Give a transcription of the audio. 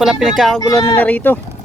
Pala pinagkakaguluhan nila rito.